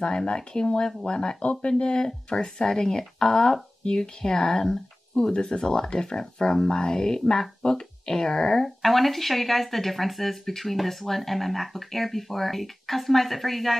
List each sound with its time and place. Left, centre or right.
0.0 s speech: centre
8.8 s speech: centre